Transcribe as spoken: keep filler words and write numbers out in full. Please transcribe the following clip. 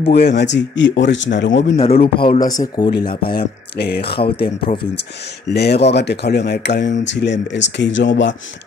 Ibukeka ngathi i-original ngoba inalolu phawu lwaseGoli laphaya eh Gauteng province le kwakade khalwe ngayiqaleni ukuthi iLembe S K njengoba.